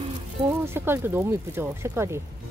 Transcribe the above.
오, 색깔도 너무 이쁘죠? 색깔이.